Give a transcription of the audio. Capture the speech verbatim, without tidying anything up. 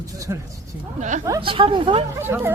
추천해 주지. 샵에서?